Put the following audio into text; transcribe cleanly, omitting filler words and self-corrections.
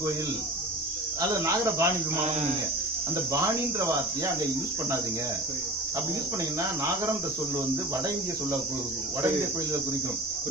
கோயில் அல்லது நாகர பாணி விமானம். நீங்க அந்த பாணின்ற வார்த்தையை அங்க யூஸ் பண்ணாதீங்க. அப்படி யூஸ் பண்ணீங்கன்னா நாகரம்ன்ற சொல் வந்து வட இந்திய சொல்ல, வட இந்திய கோயில்களை குறிக்கும்.